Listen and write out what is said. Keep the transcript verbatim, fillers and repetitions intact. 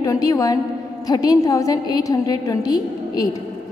Twenty one thirteen thousand eight hundred twenty eight.